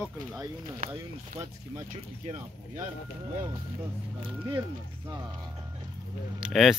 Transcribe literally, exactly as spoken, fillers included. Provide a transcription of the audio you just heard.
Hay, una, hay unos cuates que más que quieren apoyar, nuevos, entonces para unirnos. Ah. Es.